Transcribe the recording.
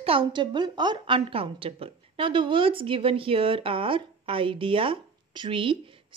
Countable or uncountable. Now the words given here are idea, tree,